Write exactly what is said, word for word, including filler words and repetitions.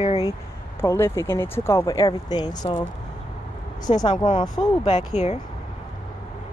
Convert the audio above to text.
Very prolific, and it took over everything. So since I'm growing food back here,